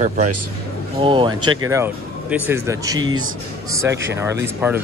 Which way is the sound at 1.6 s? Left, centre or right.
Centre.